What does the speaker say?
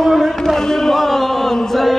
تلوان.